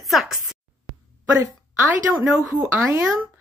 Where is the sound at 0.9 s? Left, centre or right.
Centre.